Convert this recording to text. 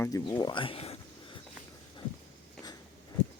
Буває.